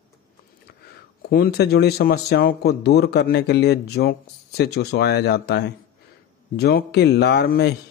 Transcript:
खून से जुड़ी समस्याओं को दूर करने के लिए जोंक से चुसवाया जाता है। जोंक की लार में।